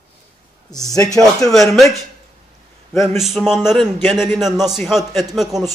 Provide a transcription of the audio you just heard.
Zekatı vermek ve Müslümanların geneline nasihat etme konusu.